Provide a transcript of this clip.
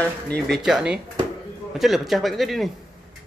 Ni becak ni. Macam mana pecah pipe tadi ni?